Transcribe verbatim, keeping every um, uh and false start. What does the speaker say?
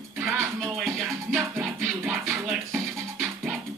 Cosmo ain't got nothing to do with my selection.